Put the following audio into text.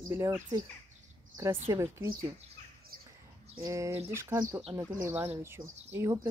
Біля оцих красивих квітів Дишканту Анатолію Івановичу і його.